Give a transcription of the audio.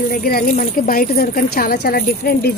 దగ్గర అన్ని మనకి బయట దొరకని చాలా చాలా డిఫరెంట్.